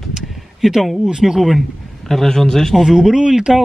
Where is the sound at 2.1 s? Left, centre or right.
Centre.